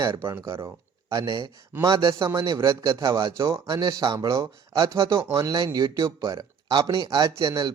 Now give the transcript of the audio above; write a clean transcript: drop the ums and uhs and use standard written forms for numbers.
અર્પણ કરો અને મા દશામાની વ્રત કથા વાંચો અને સાંભળો અથવા તો ઓનલાઈન યુટ્યુબ પર આપણી આ ચેનલ.